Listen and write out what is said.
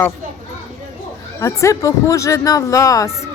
А це похоже на ласк.